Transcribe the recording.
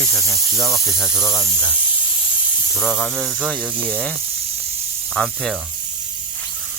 그냥 기가 막히게 잘 돌아갑니다. 돌아가면서 여기에 암페어.